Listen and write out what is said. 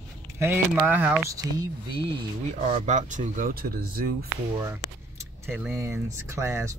Hey, My House TV. We are about to go to the zoo for Taylin's class.